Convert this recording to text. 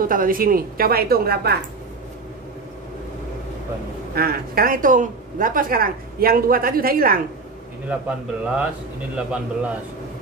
Taruh di sini. Coba hitung berapa. Nah, sekarang hitung berapa sekarang? Yang dua tadi udah hilang. Ini 18, ini 18.